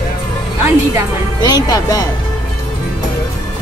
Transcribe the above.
I need that one. It ain't that bad.